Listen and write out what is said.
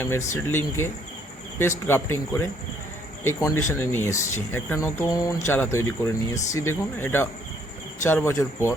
সিডলিংকে paste grafting করে এই কন্ডিশনে নিয়ে এসেছি। একটা নতুন চারা তৈরি করে নিয়ে এসেছি। দেখুন, এটা 4 বছর পর।